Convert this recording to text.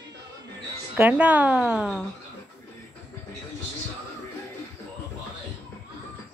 കണ്ടാ?